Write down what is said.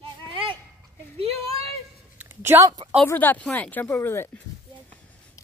Viewers! Jump over that plant. Jump over that. Yes.